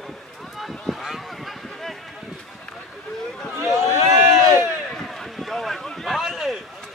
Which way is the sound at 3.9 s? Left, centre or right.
Right.